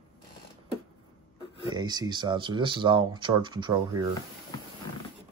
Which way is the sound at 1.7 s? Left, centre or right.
Centre.